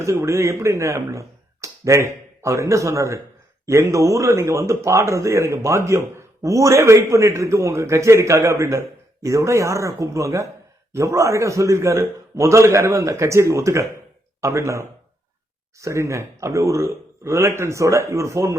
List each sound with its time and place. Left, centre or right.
0.0 s speech: right